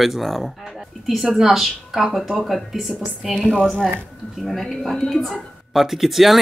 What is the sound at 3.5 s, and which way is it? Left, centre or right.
Speech, left.